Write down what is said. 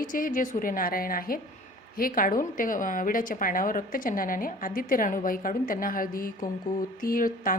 जे सूर्यनारायण आहेत हे काढून ते विड्याच्या पानावर रक्तचंदनाने आदित्य राणूबाई काढून त्यांना हळदी, कुंकू, तीळ, तांदूळ.